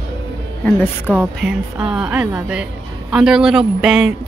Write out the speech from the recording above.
And the skull pins. I love it. On their little bench.